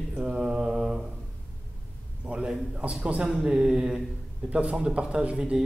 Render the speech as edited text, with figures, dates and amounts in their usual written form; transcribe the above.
En ce qui concerne les plateformes de partage vidéo,